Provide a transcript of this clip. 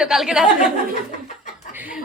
কালকে রাতে।